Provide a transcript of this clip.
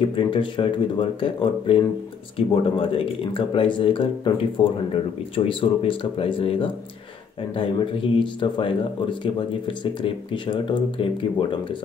ये printed shirt with work है और प्लेन इसकी बॉटम आ जाएगी। इनका प्राइस रहेगा 2400 रुपीज़, 2400 रुपये इसका प्राइस रहेगा and 2.5 metre he each stuff आएगा। और इसके बाद ये फिर से क्रेप की शर्ट और क्रेप की बॉटम के साथ।